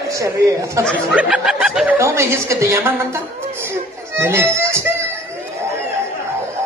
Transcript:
Se ríe. ¿Cómo me dijiste que te llaman, Manta? Belén.